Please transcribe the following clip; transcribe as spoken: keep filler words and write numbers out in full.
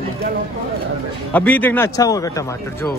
अभी देखना अच्छा होगा टमाटर जो।